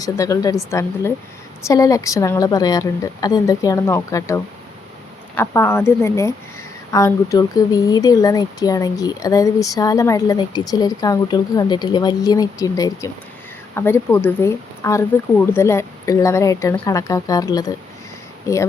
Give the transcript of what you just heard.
സവിശേഷതകളുടെ അടിസ്ഥാനത്തിൽ ചില ലക്ഷണങ്ങൾ പറയാറുണ്ട്. അതെന്തൊക്കെയാണെന്ന് നോക്കാം കേട്ടോ. അപ്പോൾ ആദ്യം തന്നെ ആൺകുട്ടികൾക്ക് വീതിയുള്ള നെറ്റിയാണെങ്കിൽ, അതായത് വിശാലമായിട്ടുള്ള നെറ്റി, ചിലർക്ക് ആൺകുട്ടികൾക്ക് കണ്ടിട്ടില്ലേ വലിയ നെറ്റി ഉണ്ടായിരിക്കും. അവർ പൊതുവേ അറിവ് കൂടുതൽ ഉള്ളവരായിട്ടാണ് കണക്കാക്കാറുള്ളത്.